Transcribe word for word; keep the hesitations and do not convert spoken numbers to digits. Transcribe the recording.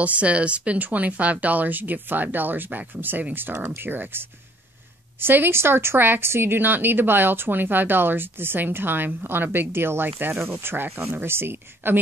Says spend twenty-five dollars, you get five dollars back from Savings Star on Purex. Savings Star tracks, so you do not need to buy all twenty-five dollars at the same time on a big deal like that. It'll track on the receipt. I mean,